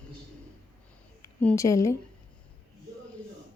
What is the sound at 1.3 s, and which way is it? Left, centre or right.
Speech, centre.